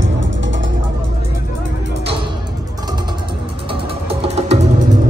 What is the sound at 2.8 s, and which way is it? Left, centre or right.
Vehicle, centre.